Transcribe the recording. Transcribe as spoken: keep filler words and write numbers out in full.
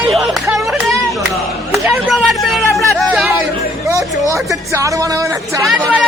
তার মানে কিসের প্রমাণ পেলেন আপনার? ও ও হচ্ছে চার বানাবে না, চার বানাবে।